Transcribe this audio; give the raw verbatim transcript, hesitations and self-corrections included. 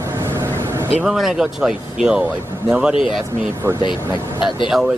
Even when I go to like Hill, like nobody asks me for a date. Like uh, they always.